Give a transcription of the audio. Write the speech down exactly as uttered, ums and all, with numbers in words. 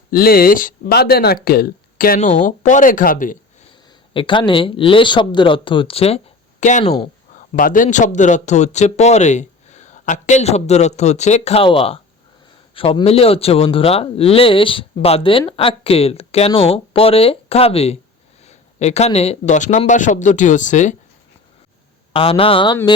Lace বাদেন আক্কেল, কেন পরে খাবে। এখানে লেশ শব্দের অর্থ হচ্ছে কেন, বাদেন শব্দের অর্থ হচ্ছে পরে, আক্কেল শব্দের অর্থ হচ্ছে খাওয়া। সব মিলিয়ে হচ্ছে বন্ধুরা লেশ বাদেন আক্কেল, কেন পরে খাবে। এখানে দশ নম্বর শব্দটি হচ্ছে আনা।